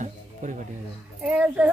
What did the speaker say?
Poripathi.